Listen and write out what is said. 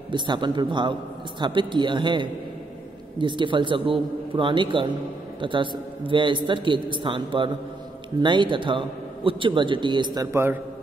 विस्थापन प्रभाव स्थापित किया है, जिसके फलस्वरूप पुराने कर तथा व्यय स्तर के स्थान पर नए तथा उच्च बजटीय स्तर पर।